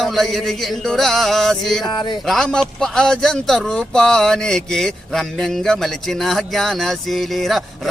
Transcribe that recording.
ఎదిగిండురా. రామప్ప అజంత రూపానికి రమ్యంగా మలిచిన జ్ఞానశీలిరా.